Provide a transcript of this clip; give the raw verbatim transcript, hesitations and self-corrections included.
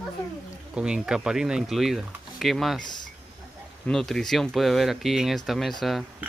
Con incaparina incluida. ¿Qué más nutrición puede haber aquí en esta mesa?